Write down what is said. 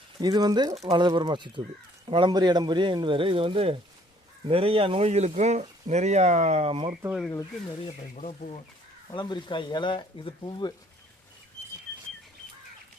இது வந்து வலதுபுறமாக சுற்றுது. வலம்புரி இடம்புரி வேறு. இது வந்து நிறையா நோய்களுக்கும் நிறையா மருத்துவர்களுக்கும் நிறைய பயன்படும். பூ வலம்புரி காய் இலை, இது பூவு.